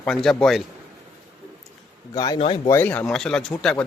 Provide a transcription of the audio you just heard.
Punjab boil, গায়ে নয় boil. আর মাশাআল্লাহ ঝুঁটটা একবার।